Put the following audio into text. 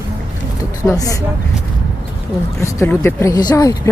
Тут у нас вон, просто люди приїжджають.